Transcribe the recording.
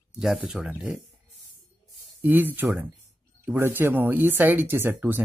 జాగ్రత్త చూడండి. ఇది చూడండి, ఇప్పుడు వచ్చేమో ఈ సైడ్ ఇచ్చేసాడు 2.